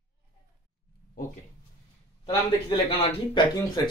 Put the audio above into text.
Okay, ତାହେଲେ ଆମେ ଦେଖିଦେଲେ କ'ଣ ଏଠି ପ୍ୟାକିଂ।